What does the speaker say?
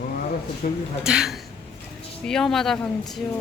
알았어, 저기 가자. 위험하다, 강지호.